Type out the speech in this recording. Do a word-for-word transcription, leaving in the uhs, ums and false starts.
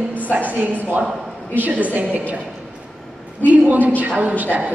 Sightseeing spot, you shoot the same picture. We want to challenge that.